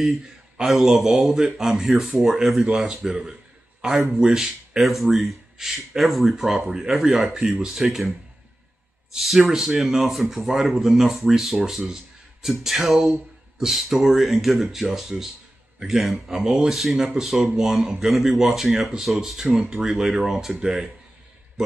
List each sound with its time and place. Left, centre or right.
0.7 s speech: centre
20.2 s speech: centre